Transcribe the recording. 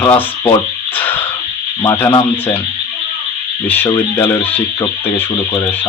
রাজপথ মাঠে নামছেন বিশ্ববিদ্যালয়ের শিক্ষক থেকে শুরু করে।